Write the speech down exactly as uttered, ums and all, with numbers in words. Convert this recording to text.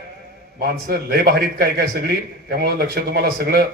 माणसं लय भारीत काय काय सगळी, त्यामुळे लक्ष तुम्हाला सगळं.